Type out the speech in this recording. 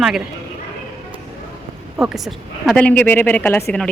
ಚೆನ್ನಾಗಿದೆ. Okay sir, ಅದ್ರಲ್ಲಿ ನಿಮಗೆ ಬೇರೆ ಬೇರೆ ಕಲರ್ಸ್ ಇದೆ ನೋಡಿ.